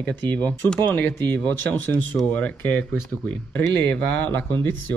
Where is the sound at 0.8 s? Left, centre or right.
Centre.